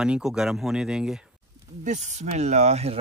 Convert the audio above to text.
पानी को गर्म होने देंगे। बिस्मिल्लाह।